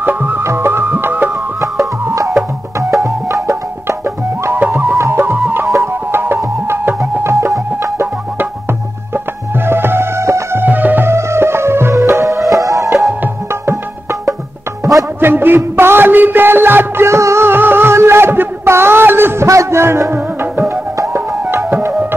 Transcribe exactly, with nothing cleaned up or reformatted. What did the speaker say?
ओ चंगी पाली ने लज लज पाल सजन।